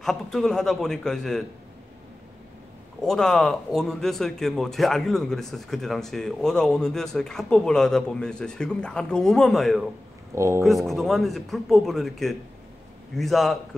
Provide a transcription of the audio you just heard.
합법적으로 하다 보니까 이제 오다 오는 데서 이렇게 뭐 제 알기로는 그랬었어요. 그때 당시 오다 오는 데서 이렇게 합법을 하다 보면 이제 세금 나가는 게 어마어마해요. 그래서 그동안 이제 불법으로 이렇게 위자.